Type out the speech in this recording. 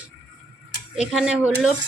এখানে হলো।